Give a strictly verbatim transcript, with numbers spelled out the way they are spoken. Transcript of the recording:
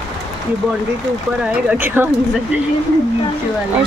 ये बाउंड्री के ऊपर आएगा क्या अंदर? नीचे वाले।